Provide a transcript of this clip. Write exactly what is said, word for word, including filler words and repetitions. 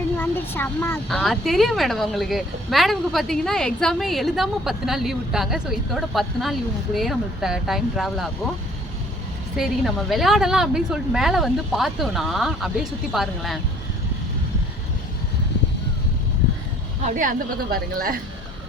வந்துருச்சு அம்மா. ஆ, தெரியும் மேடம் உங்களுக்கு. மேடம்க்கு பார்த்தீங்கன்னா எக்ஸாமே எழுதாம பத்து நாள் லீவ் விட்டாங்க. ஸோ இதோட பத்து நாள் இவங்க கூடயே நம்மளுக்கு டைம் ட்ராவல் ஆகும். சரி, நம்ம விளையாடலாம் அப்படின்னு சொல்லிட்டு மேலே வந்து பார்த்தோன்னா அப்படியே சுற்றி பாருங்களேன். அப்படியே அந்த பக்கம் பாருங்களேன்.